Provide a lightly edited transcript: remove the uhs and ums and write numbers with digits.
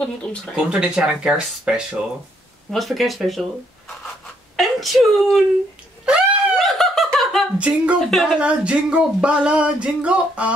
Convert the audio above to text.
Het moet omschrijven. Komt er dit jaar een kerstspecial? Wat voor kerstspecial? Een tune! Jingle balla, jingle balla, jingle.